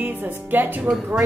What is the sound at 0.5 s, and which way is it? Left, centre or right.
Mantra, right.